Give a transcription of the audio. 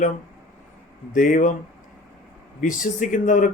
ദൈവം വിശ്വസിക്കുന്നവർക്ക്.